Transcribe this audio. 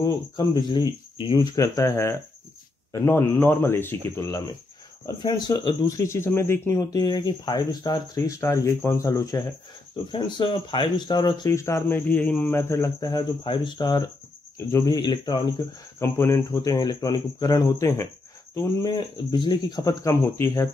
कम बिजली यूज करता है नॉर्मल एसी की तुलना में। और फ्रेंड्स दूसरी चीज़ हमें देखनी होती है कि 5 स्टार 3 स्टार ये कौन सा लोचा है। तो फ्रेंड्स 5 स्टार और 3 स्टार में भी यही मेथड लगता है। जो 5 स्टार जो भी इलेक्ट्रॉनिक कंपोनेंट होते हैं, इलेक्ट्रॉनिक उपकरण होते हैं, तो उनमें बिजली की खपत कम होती है।